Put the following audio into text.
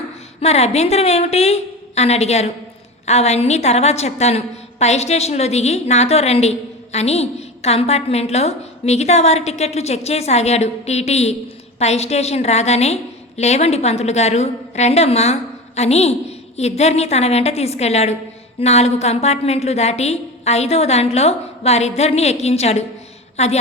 మరి అభ్యంతరం ఏమిటి అని అడిగారు. అవన్నీ తర్వాత చెప్తాను, పై స్టేషన్లో దిగి నాతో రండి అని కంపార్ట్మెంట్లో మిగతా వారి టికెట్లు చెక్ చేయసాగాడు టీటీఈ. పై స్టేషన్ రాగానే, లేవండి పంతులు గారు, రండమ్మా అని ఇద్దరినీ తన వెంట తీసుకెళ్లాడు. 4 కంపార్ట్మెంట్లు దాటి 5వ దాంట్లో వారిద్దరినీ ఎక్కించాడు. అది.